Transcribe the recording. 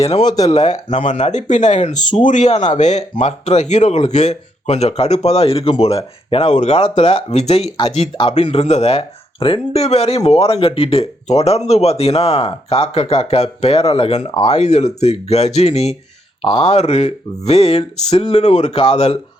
என்னவோ தெரில, நம்ம நடிப்பு நாயகன் சூர்யானாவே மற்ற ஹீரோக்களுக்கு கொஞ்சம் கடுப்பாக தான் இருக்கும் போல். ஏன்னா ஒரு காலத்தில் விஜய், அஜித் அப்படின்னு இருந்ததை ரெண்டு பேரையும் ஓரம் கட்டிட்டு தொடர்ந்து பார்த்தீங்கன்னா காக்க காக்க, பேரழகன், ஆயுதெழுத்து, கஜினி, ஆறு, வேல், சில்லுன்னு ஒரு காதல்.